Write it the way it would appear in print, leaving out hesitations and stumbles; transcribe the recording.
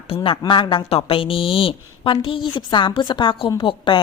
ถึงหนักมากดังต่อไปนี้ วันที่ 23 พฤษภาคม